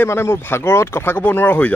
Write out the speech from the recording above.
মানে মোৰ ভাগৰত কথা ক'ব নোৱাৰা হৈ যাওঁ।